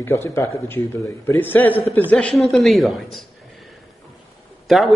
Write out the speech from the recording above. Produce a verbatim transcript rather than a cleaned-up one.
Got it back at the Jubilee. But it says that the possession of the Levites, that